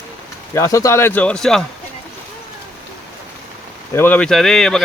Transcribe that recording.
हे असं चालायचं वर्षा. हे बघा बिचारे, हे बघा.